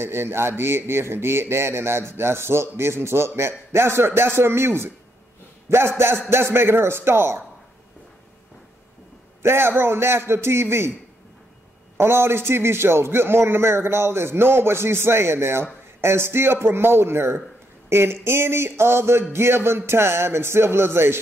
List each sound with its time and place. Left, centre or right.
0.0 s speech: right
9.4 s speech: right
12.0 s speech: right